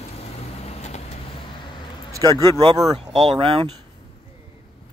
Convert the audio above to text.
It's got good rubber all around.